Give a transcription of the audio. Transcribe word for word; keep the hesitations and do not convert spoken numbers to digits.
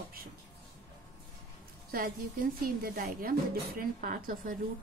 So as you can see in the diagram, the different parts of a root.